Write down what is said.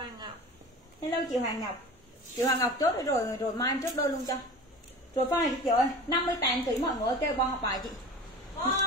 Hoàng Ngọc. Hello chị Hoàng Ngọc. Chị Hoàng Ngọc chốt rồi rồi mai em chốt đơn luôn cho. Rồi phong này chị ơi, 58 kg mọi người kêu bao học bài chị.